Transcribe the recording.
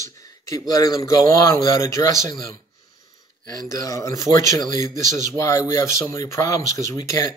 Keep letting them go on without addressing them. And unfortunately, this is why we have so many problems, because we can't